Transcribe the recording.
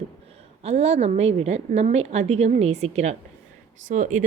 அல்லாஹ் நம்மை விட நம்மை அதிகம் நேசிக்கிறான். ஸோ இது.